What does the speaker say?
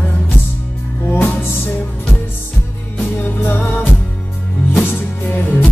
What simplicity of love. We used to get it.